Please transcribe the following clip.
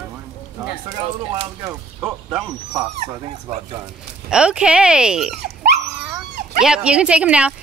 I still got a little while to go. Oh, that one popped, so I think it's about done. Okay. Yep, you can take them now.